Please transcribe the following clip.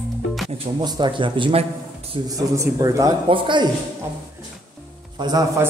Gente, vou mostrar aqui rapidinho, mas se vocês não se importarem, pode ficar aí. Faz.